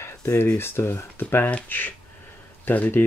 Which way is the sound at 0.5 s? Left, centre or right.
Left.